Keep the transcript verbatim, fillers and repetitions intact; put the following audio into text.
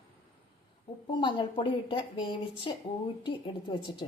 ഉപ്പും മഞ്ഞൾപ്പൊടിയും ഇട്ട് വേവിച്ച് ഊറ്റി എടുത്ത് വെച്ചിട്ടുണ്ട്.